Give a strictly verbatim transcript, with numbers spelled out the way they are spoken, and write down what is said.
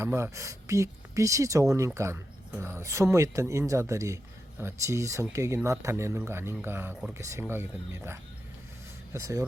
아마 빛, 빛이 좋으니까 어, 숨어있던 인자들이 어, 지 성격이 나타내는 거 아닌가 그렇게 생각이 듭니다. 그래서.